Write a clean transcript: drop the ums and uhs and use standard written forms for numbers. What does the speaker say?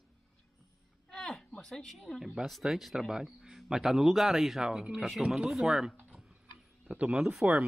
É, bastante, né? É bastante trabalho. Mas tá no lugar aí já, ó. Tá tomando forma. Tá tomando forma.